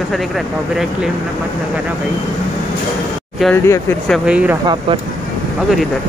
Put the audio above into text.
ऐसा दिख रहा है, कॉपीराइट क्लेम मत लगाना भाई। चल दिए फिर से वही राह पर, मगर इधर।